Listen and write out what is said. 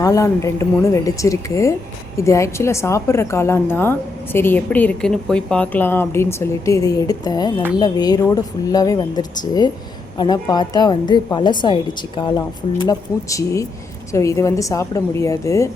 காளான் 2-3 வெடிச்சிருக்கு. இது ஆக்சுவலாக சாப்பிட்ற காளான் தான். சரி எப்படி இருக்குன்னு போய் பார்க்கலாம் அப்படின்னு சொல்லிட்டு இதை எடுத்தேன். நல்லா வேரோடு ஃபுல்லாகவே வந்துருச்சு. ஆனால் பார்த்தா வந்து பழசாயிடுச்சு காளான், ஃபுல்லாக பூச்சி. ஸோ இது வந்து சாப்பிட முடியாது.